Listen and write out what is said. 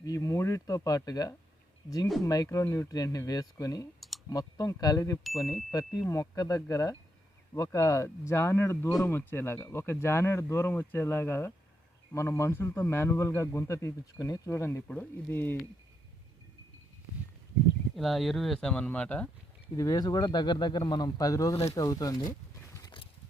ఈ మూడింటితో పాటుగా జింక్ మైక్రోన్యూట్రియంట్ని వేసుకొని మొత్తం కలిదిప్పుకొని ప్రతి మొక్క దగ్గర ఒక జానెడు దూరం వచ్చేలాగా, మన మనుషులతో మాన్యువల్గా గుంత తీపించుకొని చూడండి. ఇప్పుడు ఇది ఇలా ఎరువు వేసామన్నమాట. ఇది వేసి కూడా దగ్గర దగ్గర మనం 10 రోజులు అయితే అవుతుంది.